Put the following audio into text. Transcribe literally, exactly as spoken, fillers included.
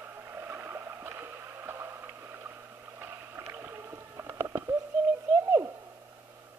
Who's Simmon Salmon?